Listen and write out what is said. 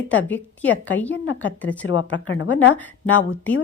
ವ್ಯಕ್ತಿಯ ಕೈಯನ್ನು ಕತ್ತರಿಸಿರುವ ಪ್ರಕರಣವನ್ನು ನಾವು ತೀವ್ರ.